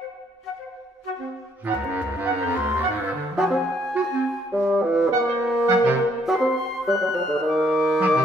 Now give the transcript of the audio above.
(no speech)